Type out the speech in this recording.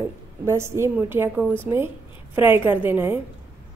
बस ये मुठिया को उसमें फ्राई कर देना है।